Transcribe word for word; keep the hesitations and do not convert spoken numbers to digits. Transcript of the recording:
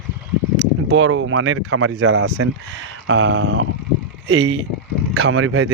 বড় মানের খামারি যারা আছেন, এই খামারি ভাইদের।